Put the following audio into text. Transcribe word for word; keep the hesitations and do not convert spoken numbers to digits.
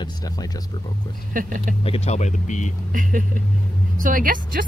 It's definitely Jesper Boqvist. I could tell by the B. So I guess just